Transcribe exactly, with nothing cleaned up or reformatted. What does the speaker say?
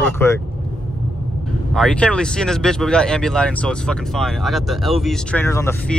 Real quick. All right, you can't really see in this bitch, but we got ambient lighting, so it's fucking fine. I got the L V's trainers on the feet.